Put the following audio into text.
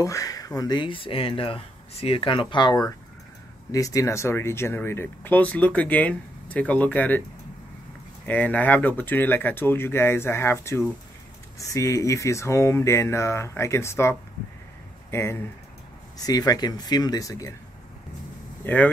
On these and see the kind of power this thing has already generated. Close look again, take a look at it. And I have the opportunity, like I told you guys, I have to see if he's home, then I can stop and see if I can film this again. Here.